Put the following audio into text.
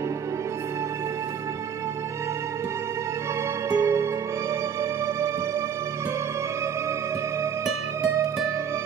(no speech)